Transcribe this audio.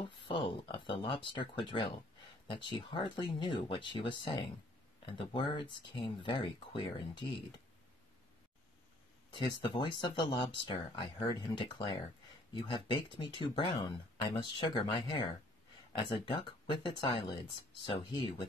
Full of the lobster quadrille that she hardly knew what she was saying, and the words came very queer indeed. "'Tis the voice of the lobster, I heard him declare. You have baked me too brown, I must sugar my hair. As a duck with its eyelids, so he with